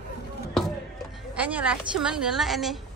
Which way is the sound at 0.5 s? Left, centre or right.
Centre.